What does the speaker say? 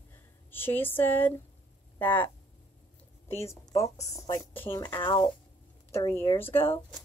She said that these books like came out 3 years ago.